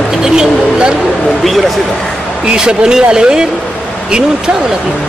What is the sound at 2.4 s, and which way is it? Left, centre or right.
Speech, centre.